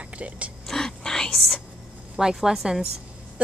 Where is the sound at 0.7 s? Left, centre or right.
Centre.